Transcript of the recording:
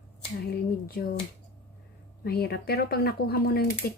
Dahil medyo mahirap. Pero pag nakuha mo na yung